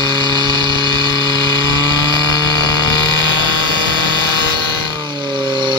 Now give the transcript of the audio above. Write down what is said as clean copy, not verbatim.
(no speech)